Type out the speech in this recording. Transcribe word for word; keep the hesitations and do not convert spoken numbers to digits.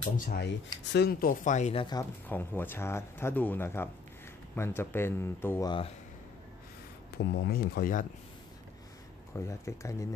ต้องใช้ ซึ่งตัวไฟนะครับของหัวชาร์จ ถ้าดูนะครับ มันจะเป็นตัว ผมมองไม่เห็นขออนุญาต ขออนุญาตใกล้ๆนิดนึง